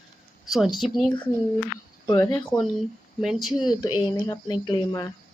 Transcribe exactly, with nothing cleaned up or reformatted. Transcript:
ส่วนคลิปนี้ก็คือเปิดให้คนเม้นชื่อตัวเองนะครับในเกมมา